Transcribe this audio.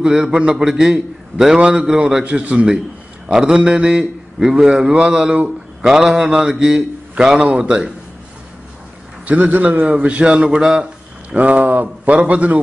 ఏర్పడినప్పటికీ దైవానుగ్రహం రక్షిస్తుంది. అర్థం లేని వివాదాలు కాలహరణానికి కారణమవుతాయి. చిన్న చిన్న విషయాలను కూడా పరపతిని.